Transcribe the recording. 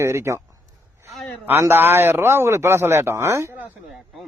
வரைக்கும் அந்த 1000 ரூபா உங்களுக்கு பிள சொல்லியாட்டம்.